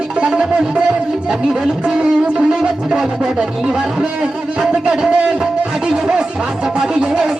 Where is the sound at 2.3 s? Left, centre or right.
Centre.